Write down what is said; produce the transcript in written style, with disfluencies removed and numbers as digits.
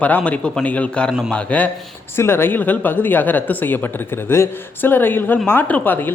பராமரிப்பு பணிகள் காரணமாக சில ரயில்கள் பகுதியாக ரத்து செய்யப்பட்டிருக்கிறது. சில ரயில்கள் மாற்றுப்பாதையில்.